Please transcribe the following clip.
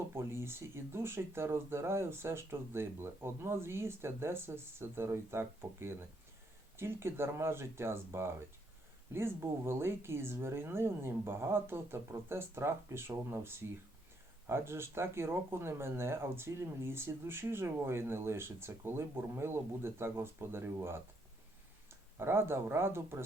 По лісі і душить та роздирає все, що здибле. Одно з'їсть, а десятеро й так покине. Тільки дарма життя збавить. Ліс був великий, і звірини в нім багато, та проте страх пішов на всіх. Адже ж так і року не мине, а в цілім лісі душі живої не лишиться, коли Бурмило буде так господарювати. Рада в раду.